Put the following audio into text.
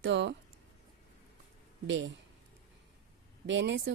તો બે. બેને શું?